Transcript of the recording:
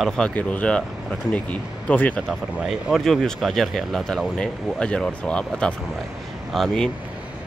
अरफ़ा के रोज़ा रखने की तौफ़ीक़ अता फ़रमाए और जो भी उसका अजर है अल्लाह ताला उन्हें वो अजर और सवाब अता फ़रमाए। आमीन।